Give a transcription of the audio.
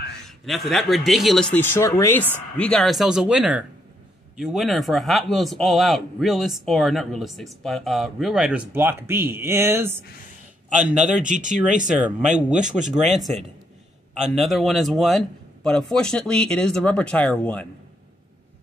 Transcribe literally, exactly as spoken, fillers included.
And after that ridiculously short race, we got ourselves a winner. Your winner for Hot Wheels All Out, Realist, or not Realistics, but uh, Real Riders Block B is another G T Racer. My wish was granted. Another one is won, but unfortunately, it is the rubber tire one.